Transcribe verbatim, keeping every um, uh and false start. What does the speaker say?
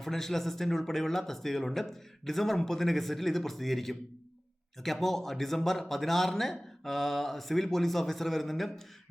Confidential assistant ഉൾപ്പെടെയുള്ള തസ്തികകളുണ്ട്. December മുപ്പതിന് ഗസറ്റിൽ ഇത് പ്രസിദ്ധീകരിക്കും. ഓക്കെ, അപ്പോൾ ഡിസംബർ പതിനാറിന് civil police officer വരുന്നുണ്ട്.